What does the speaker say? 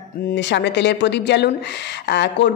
সামনে তেলের প্রদীপ জ্বালুন।